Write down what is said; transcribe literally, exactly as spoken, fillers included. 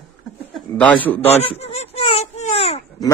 दांत दांत।